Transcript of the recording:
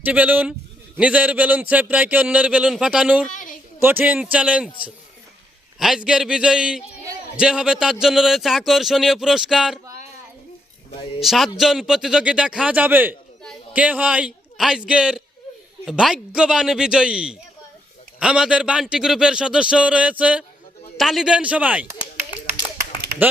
একটি বেলুন, নিজের balloon safe রাখে অন্যের বেলুন ফাটানোর কঠিন চ্যালেঞ্জ। আজকের বিজয়ী যে হবে তার জন্য রয়েছে আকর্ষণীয় পুরস্কার। সাতজন প্রতিযোগী, দেখা যাবে কে হয় আজকের ভাগ্যবান বিজয়ী। আমাদের বান্টি গ্রুপের সদস্য রয়েছে, তালি দেন সবাই।